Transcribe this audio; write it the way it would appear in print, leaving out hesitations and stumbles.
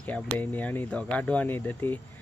કે આપણે એની અણી તો કાઢવાની જ હતી.